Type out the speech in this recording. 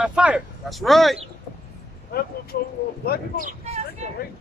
By fire. That's right. Black people.